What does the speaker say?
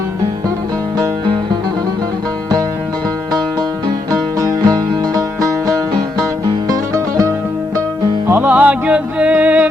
Ala gözüm.